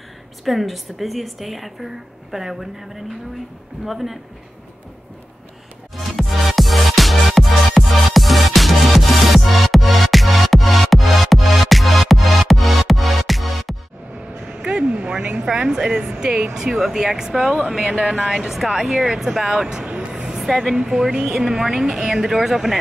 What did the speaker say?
It's been just the busiest day ever, but I wouldn't have it any other way. I'm loving it. Good morning, friends. It is day 2 of the expo. Amanda and I just got here. It's about 7:40 in the morning and the doors open at